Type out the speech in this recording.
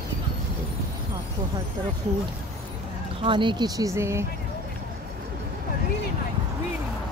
आपको हर तरफ फूड, खाने की चीज़ें।